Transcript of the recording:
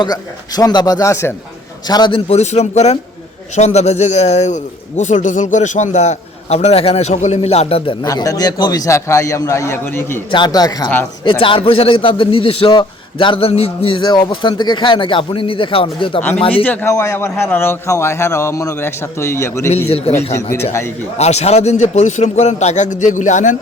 সন্ধ্যা বাজে আসেন, সারাদিন পরিশ্রম করেন, সন্ধ্যা বেজে গোসল টোসল করে সন্ধ্যা আপনারা এখানে সকলে মিলে আড্ডা দেন নাকি? আড্ডা দিয়ে কবি চা খাই আমরা, ইয়া করি কি। চাটা খান। এই চার পয়সাটা কি তাদের নিজস্ব, যার যার নিজ নিজ অবস্থান থেকে খায় নাকি আপনি নিজে খাওয়ান? যেহেতু আপনি মালিক। আমি নিজে খাওয়াই, আবার হেরারও খাওয়াই, হেরাও মনে করে একসাথে ইয়া করি কি, মিলজিল করে খান। আচ্ছা। মিলজিল করে খাই কি। আর সারাদিন যে পরিশ্রম করেন, টাকা যেগুলি আনেন।